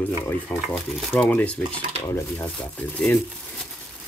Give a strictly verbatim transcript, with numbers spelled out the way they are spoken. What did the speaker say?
Using our iPhone fourteen Pro on this, which already has that built in.